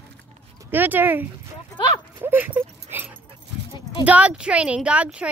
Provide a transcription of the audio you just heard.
Give it to her. Dog training, dog training.